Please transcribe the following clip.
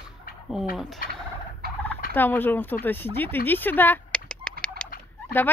Вот. Там уже вон кто-то сидит. Иди сюда. Давай.